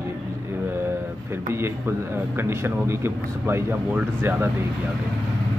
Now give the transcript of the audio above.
फिर भी यही कंडीशन होगी कि सप्लाई या वोल्ट ज़्यादा देगी आगे।